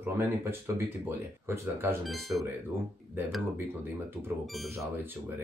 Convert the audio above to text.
Promeni pa će to biti bolje. Hoću da vam kažem da je sve u redu, da je vrlo bitno da imate upravo podržavajuće uverenje.